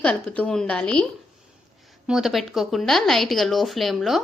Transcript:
కలుపుతూ ఉండాలి. మూత పెట్టుకోకుండా లైట్గా లో ఫ్లేమ్లో.